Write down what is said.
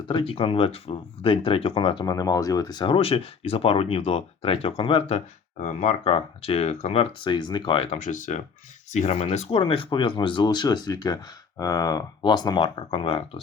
Третій конверт, в день третього конверту в мене мали з'явитися гроші, і за пару днів до третього конверта марка чи конверт цей зникає. Там щось з іграми нескорених пов'язано, залишилась тільки власна марка конверту.